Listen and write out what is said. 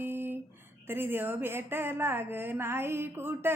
तरी देव भेट लाग नाही कुठं.